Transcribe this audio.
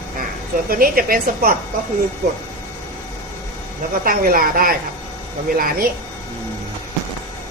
ส่วนตัวนี้จะเป็น spot ก็คือกด แล้วก็ตั้งเวลาได้ครับกับเวลานี้ อืม